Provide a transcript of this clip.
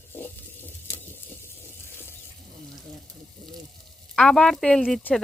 আবার তেল দিচ্ছে।